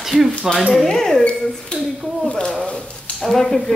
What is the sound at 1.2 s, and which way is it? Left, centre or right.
A child's voice, left.